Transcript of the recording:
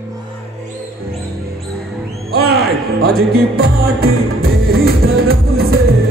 Alright, आज की party मेरी तरफ से।